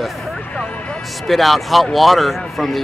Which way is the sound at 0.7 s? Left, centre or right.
Left.